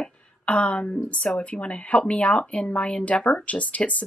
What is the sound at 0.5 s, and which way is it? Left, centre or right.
Speech, left.